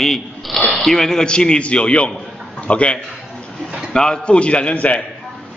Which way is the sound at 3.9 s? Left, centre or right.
Centre.